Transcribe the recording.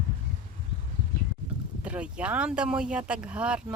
Троянда моя так гарно.